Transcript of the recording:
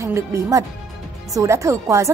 Thành được bí mật. Dù đã thử qua rất.